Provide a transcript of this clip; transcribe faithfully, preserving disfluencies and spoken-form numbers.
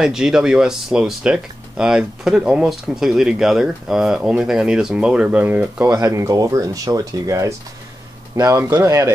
My G W S Slowstick. I've put it almost completely together. Uh, only thing I need is a motor, but I'm gonna go ahead and go over it and show it to you guys. Now I'm gonna add